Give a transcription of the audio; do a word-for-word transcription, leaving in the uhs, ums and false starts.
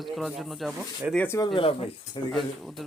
করার জন্য যাব। এদিকে চিবাবে লাভ নেই, এদিকে। ওদের।